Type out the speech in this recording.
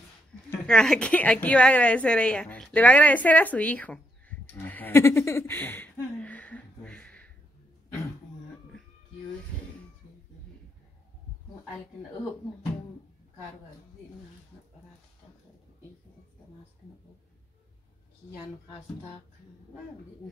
Aquí va a agradecer ella. Le va a agradecer a su hijo. Ajá. Entonces, Dios.